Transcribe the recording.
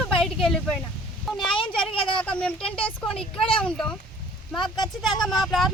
బయటికి వెళ్ళిపోయినా. న్యాయం జరిగేదాకా మేము టెంట్ వేసుకొని ఇక్కడే ఉంటాం. మాకు ఖచ్చితంగా మా ప్లాట్.